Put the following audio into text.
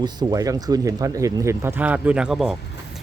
สวยกลางคืนเห็นพระธาตุด้วยนะเขาบอก